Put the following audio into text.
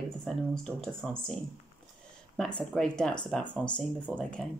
With the Fenelons' daughter Francine. Max had grave doubts about Francine before they came.